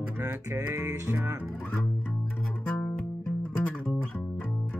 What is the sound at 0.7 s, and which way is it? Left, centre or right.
Speech, right.